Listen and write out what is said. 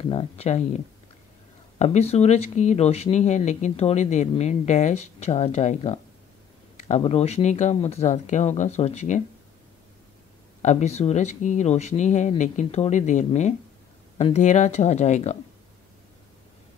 रखना चाहिए। अभी सूरज की रोशनी है, लेकिन थोड़ी देर में डैश छा जाएगा। अब रोशनी का मुतज़ाद क्या होगा, सोचिए। अभी सूरज की रोशनी है, लेकिन थोड़ी देर में अंधेरा छा जाएगा।